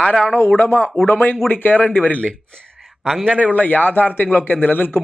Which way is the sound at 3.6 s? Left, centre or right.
Left.